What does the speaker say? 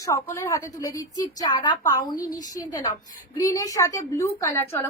সকলের হাতে তুলে দিচ্ছি, যারা পাওনি নিশ্চিন্তে নাও। গ্রিনের সাথে ব্লু কালার, চলো।